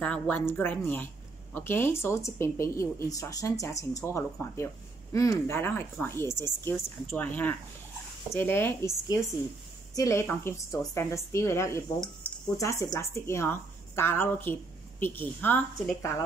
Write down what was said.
1 gram 爾。OK，所以這邊邊有 instruction 誠清楚，予你看著。來，咱來看伊的這 scale 是按怎的哈？這个伊 scale 是，這个當今是做 stainless steel 的了，伊無古早是 plastic 的吼，加落去閉去吼，這个加。